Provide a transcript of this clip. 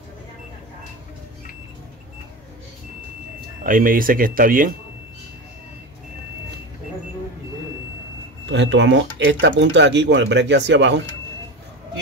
Ahí me dice que está bien. Entonces tomamos esta punta de aquí con el breque hacia abajo.